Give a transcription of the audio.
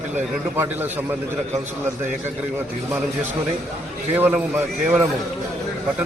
రెండు పార్టీలకు సంబంధించిన కౌన్సిలర్లంతా ఏకగ్రీవంగా తీర్మానం చేసుకుని కేవలము పట్టణ.